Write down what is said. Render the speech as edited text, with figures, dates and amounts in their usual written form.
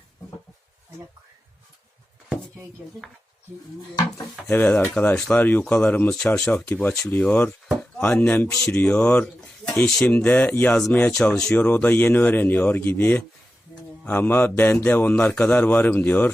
Ayak. Şey geldi. Evet arkadaşlar, yukalarımız çarşaf gibi açılıyor. Annem pişiriyor. Eşim de yazmaya çalışıyor. O da yeni öğreniyor gibi. Ama ben de onlar kadar varım diyor.